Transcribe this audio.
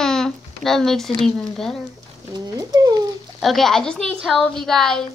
That makes it even better. Ooh. Okay, I just need to tell you guys.